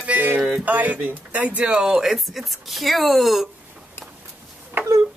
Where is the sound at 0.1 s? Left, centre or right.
Right.